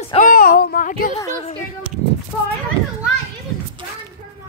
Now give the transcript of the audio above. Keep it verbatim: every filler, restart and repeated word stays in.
Oh my god. It was a lie. It was done.